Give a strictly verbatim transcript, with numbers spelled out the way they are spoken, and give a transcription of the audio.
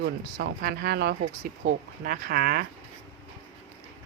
น สองพันห้าร้อยหกสิบหก นะคะ